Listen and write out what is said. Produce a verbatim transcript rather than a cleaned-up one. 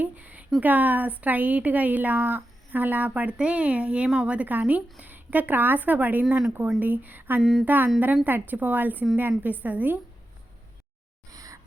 ఇంకా స్ట్రైట్గా ఇలా అలా పడితే ఏమవ్వదు, కానీ ఇంకా క్రాస్గా పడింది అనుకోండి అంతా అందరం తడిచిపోవాల్సిందే అనిపిస్తుంది.